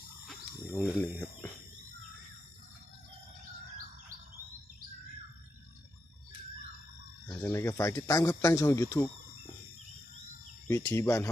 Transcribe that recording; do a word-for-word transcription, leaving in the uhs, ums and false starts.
โรงเรือนหนึ่งครับ จากนั้นก็ฝากติดตามครับตั้งช่อง YouTube วิถีบ้านเฮา